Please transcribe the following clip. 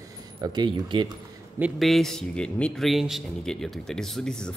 Okay, you get mid bass, you get mid range, and you get your tweeter. This is a